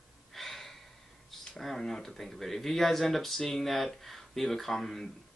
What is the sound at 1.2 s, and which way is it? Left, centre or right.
Speech, centre.